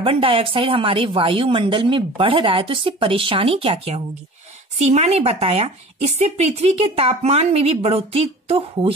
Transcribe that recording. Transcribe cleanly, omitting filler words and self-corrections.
Dioxide हमारे वायुमंडल में बढ़ रहा है तो इससे परेशानी क्या क्या होगी। सीमा ने बताया, इससे पृथ्वी के तापमान में भी बढ़ोतरी तो हो।